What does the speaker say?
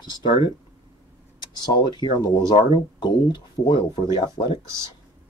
To start it. Solid here on the Luzardo. Gold foil for the Athletics.